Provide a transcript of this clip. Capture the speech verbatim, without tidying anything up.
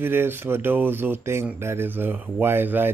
This for those who think that is a wise idea.